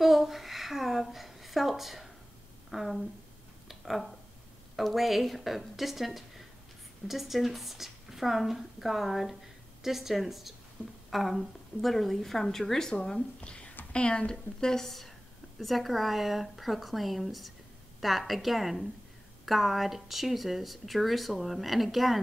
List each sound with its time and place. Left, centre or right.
0.0 s a sound: centre
2.7 s speech: centre
3.6 s a sound: centre
4.7 s speech: centre
13.4 s a woman's voice: left
14.3 s a woman's voice: centre